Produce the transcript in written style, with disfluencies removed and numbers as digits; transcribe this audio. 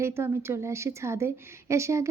এই তো আমি চলে আসি ছাদে, এসে আগে।